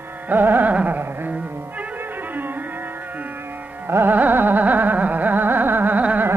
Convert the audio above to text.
(no speech)